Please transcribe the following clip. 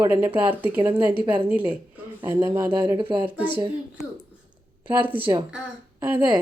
ഉടനെ പ്രാർത്ഥിക്കണം എന്ന് ആൻറ്റി പറഞ്ഞില്ലേ? എന്നാ മാതാവിനോട് പ്രാർത്ഥിച്ചോ? പ്രാർത്ഥിച്ചോ? അതെ.